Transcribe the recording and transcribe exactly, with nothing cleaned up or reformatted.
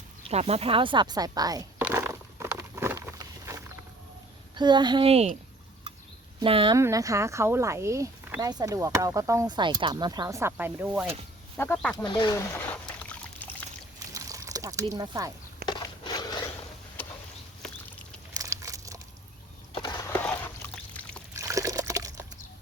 กาบมะพร้าวสับใส่ไป เพื่อให้ น้ำนะคะเขาไหลได้สะดวกเราก็ต้องใส่กาบมะพร้าวสับไปด้วย แล้วก็ตักเหมือนเดิม ตักดินมาใส่